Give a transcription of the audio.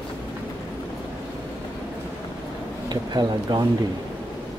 Capella Gandhi.